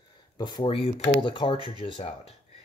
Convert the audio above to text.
before you pull the cartridges out.